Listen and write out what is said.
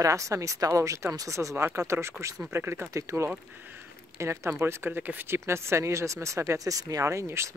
Raz sa mi stalo, že tam som sa zlákla trošku, že som preklikla titulok. Inak tam boli skôr také vtipné scény, že sme sa viacej smiali, než